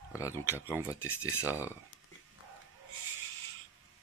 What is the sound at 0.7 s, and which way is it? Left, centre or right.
Speech, centre.